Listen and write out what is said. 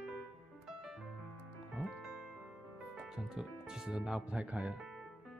好，这样就其实拉不太开了。